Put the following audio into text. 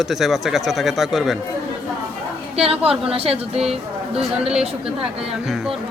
করতে চাই, বাচ্চা কাচ্চা থাকে, তা করবেন? কেন করবো না? সে যদি দুইজন মিলে সুখে থাকে আমি করবো।